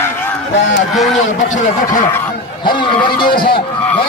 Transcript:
واهه جونيئر بخشل بخ هل وري ٻئي سان.